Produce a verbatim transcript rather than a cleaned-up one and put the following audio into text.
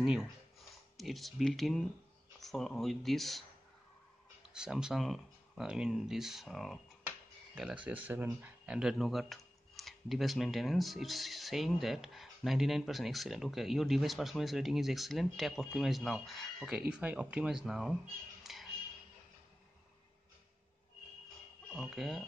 New. It's built in for with this Samsung, I mean this uh, Galaxy S seven Android Nougat device maintenance. It's saying that ninety-nine percent excellent. Okay, your device performance rating is excellent. Tap optimize now. Okay, if I optimize now, okay.